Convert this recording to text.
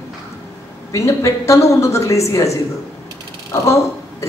പിന്നെ പെട്ടെന്ന് കൊണ്ടുവന്ന് റിലീസ് ചെയ്യുക ചെയ്തത്. അപ്പോൾ.